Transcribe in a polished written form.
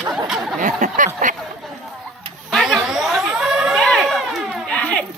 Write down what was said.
அட பாவி. ஏய், ஏய்.